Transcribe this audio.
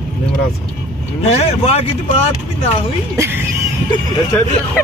निमराज। है बाकी तो बात भी ना हुई।